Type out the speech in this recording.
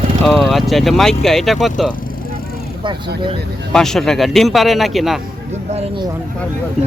ও আচ্ছা, এটা মাইকা, এটা কত? 500 টাকা। ডিম পারে নাকি না? ডিম পারেনি, এখন পারবো।